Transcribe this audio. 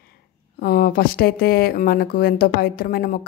First అయితే మనకు ఎంతో పవిత్రమైన మొక్క.